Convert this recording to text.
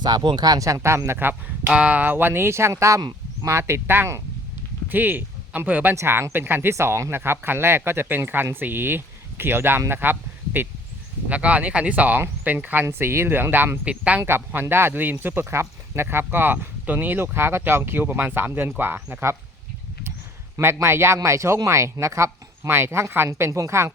สาวพ่วงข้างช่างตั้มนะครับ วันนี้ช่างตั้มมาติดตั้ง ที่อำเภอบ้านฉางเป็นคันที่2นะครับคันแรกก็จะเป็นคันสีเขียวดำนะครับ ติด แล้วก็อันนี้คันที่ 2 เป็นคันสีเหลืองดำติดตั้งกับ Honda Dream Super Cub นะครับก็ตัวนี้ลูกค้าก็จองคิวประมาณ 3 เดือนกว่านะครับ แม็กใหม่ยางใหม่โช้คใหม่นะครับใหม่ทั้งคันเป็นพ่วงข้าง